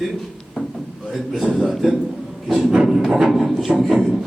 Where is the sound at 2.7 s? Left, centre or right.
Centre.